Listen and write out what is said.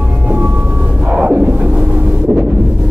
(no speech)